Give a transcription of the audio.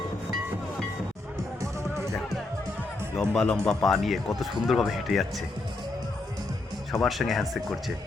দেখো লম্বা লম্বা পা নিয়ে কত সুন্দরভাবে হেঁটে যাচ্ছে, সবার সঙ্গে হ্যান্ডশেক করছে।